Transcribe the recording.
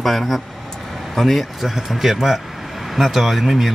ไปนะครับ ตอนนี้จะสังเกตว่า หน้าจอยังไม่มี